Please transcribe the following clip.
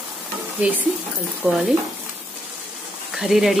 వేసి కలుపుకోవాలి. Curry ready.